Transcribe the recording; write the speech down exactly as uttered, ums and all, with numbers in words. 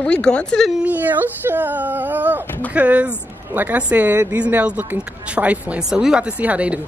We going to the nail shop because, like I said, these nails looking trifling. So we about to see how they do.